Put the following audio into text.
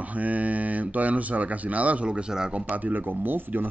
Todavía no se sabe casi nada, solo que será compatible con Move. Yo no